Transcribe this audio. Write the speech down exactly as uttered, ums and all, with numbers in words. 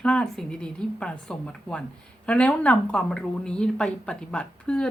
พลาดสิ่งดีๆที่ปราส่งมาทุกวัน แล้วนำความรู้นี้ไปปฏิบัติเพื่อ